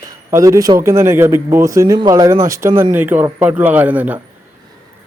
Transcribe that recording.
അതൊരു ഷോക്കിംഗ് തന്നെയായിരിക്കും. ബിഗ് ബോസിനും വളരെ നഷ്ടം തന്നെയായിരിക്കും, ഉറപ്പായിട്ടുള്ള കാര്യം തന്നെ.